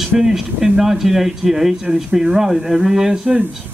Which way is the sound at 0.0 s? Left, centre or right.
Centre.